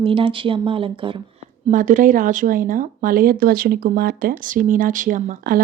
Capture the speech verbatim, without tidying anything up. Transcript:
మీనాక్షి అమ్మ అలంకారం. మదురై రాజు అయిన మలయధ్వజుని కుమార్తె శ్రీ మీనాక్షి అమ్మ. అలా.